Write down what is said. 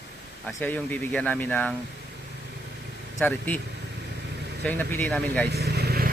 Siya yung bibigyan namin ng charity. Siya yung napili namin, guys.